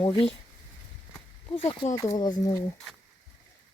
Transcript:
Нові. Позакладувала знову.